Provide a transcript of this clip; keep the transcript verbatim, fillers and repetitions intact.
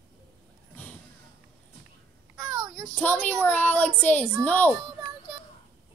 Ow, you're shooting at Tell me where me for no reason. Alex is. No! Oh, no, no, no.